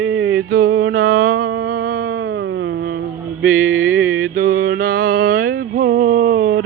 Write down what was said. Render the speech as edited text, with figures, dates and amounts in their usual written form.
বেদনা বেদনায় ভরে।